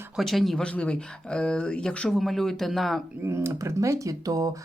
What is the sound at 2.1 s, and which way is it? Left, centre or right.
Speech, centre.